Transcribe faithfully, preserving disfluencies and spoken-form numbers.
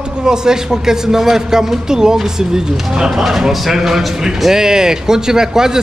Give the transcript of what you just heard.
Com vocês, porque senão vai ficar muito longo esse vídeo. Uma série da Netflix. É, quando tiver quase.